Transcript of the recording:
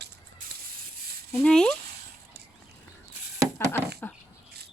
ไปไหน อ่ะอ่ะอ่ะ